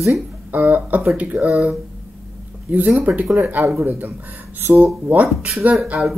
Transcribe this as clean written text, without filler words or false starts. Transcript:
Using a particular algorithm. So what the